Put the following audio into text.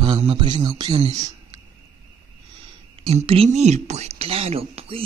Me aparecen opciones. Imprimir, pues claro, pues.